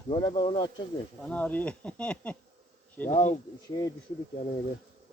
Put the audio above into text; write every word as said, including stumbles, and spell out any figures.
Böyle ben onu açacağız mı? Bana arıyor. Şey, Ya şeye düşürdük yani öyle.